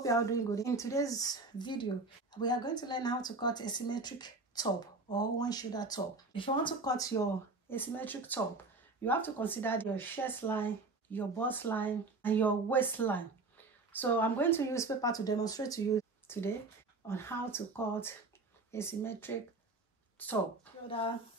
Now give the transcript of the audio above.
You are doing good. In today's video, we are going to learn how to cut asymmetric top or one shoulder top. If you want to cut your asymmetric top, you have to consider your chest line, your bust line, and your waistline. So I'm going to use paper to demonstrate to you today on how to cut asymmetric top. Shoulder.